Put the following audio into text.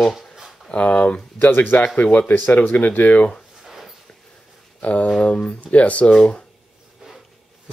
Does exactly what they said it was going to do. Yeah, so.